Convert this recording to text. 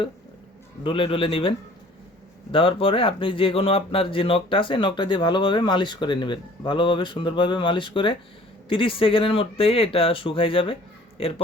ডলে ডলে নেবেন। দেওয়ার পরে আপনি যে কোনো আপনার যে নখটা আছে নখটা দিয়ে ভালোভাবে মালিশ করে নেবেন। ভালোভাবে সুন্দরভাবে মালিশ করে 30 সেকেন্ডের মধ্যেই এটা শুকাই যাবে। এরপর।